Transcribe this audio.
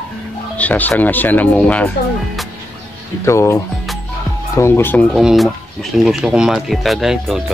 Sasanga siya na munga. Ito ang gustong gusto kong makita, guys. Ito.